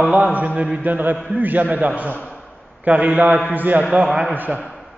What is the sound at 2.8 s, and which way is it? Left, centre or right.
A man's voice, right.